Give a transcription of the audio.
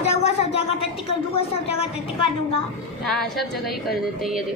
जाऊंगा, सब जगह टट्टी कर दूंगा, सब जगह टट्टी कर दूंगा। हाँ, सब जगह ही कर देते हैं ये।